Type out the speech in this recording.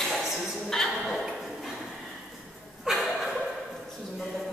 By Susan Susan.